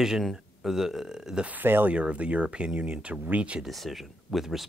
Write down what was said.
The failure of the European Union to reach a decision with respect.